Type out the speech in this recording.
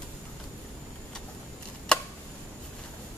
(no speech)